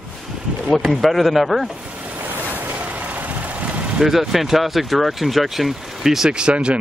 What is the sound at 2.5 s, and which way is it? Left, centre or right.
Vehicle, right.